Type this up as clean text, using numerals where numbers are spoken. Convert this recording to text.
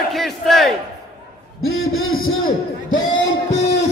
Turkish state. BBC, don't be.